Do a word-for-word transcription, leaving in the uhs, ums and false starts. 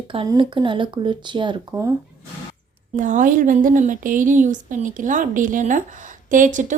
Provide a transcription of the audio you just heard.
கண்ணுக்கு நல்லா குளிர்ச்சியாக இருக்கும். இந்த ஆயில் வந்து நம்ம டெய்லியும் யூஸ் பண்ணிக்கலாம். அப்படி இல்லைன்னா தேய்ச்சிட்டு.